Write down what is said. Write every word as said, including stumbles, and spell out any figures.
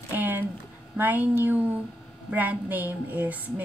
And my new brand name is